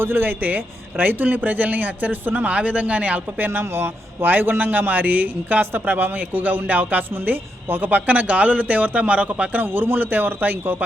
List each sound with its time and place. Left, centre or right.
0.0 s speech: right
3.6 s speech: right